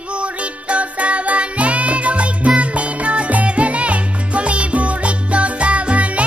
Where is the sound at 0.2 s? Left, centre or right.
Right.